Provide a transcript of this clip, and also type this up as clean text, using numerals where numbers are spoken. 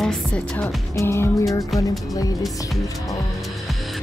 All set up and we are going to play this huge hall.